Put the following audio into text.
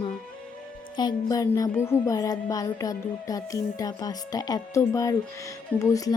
একবার না বহুবার, রাত 12টা, 2টা, 3টা, 5টা, এতবার বুঝলাম।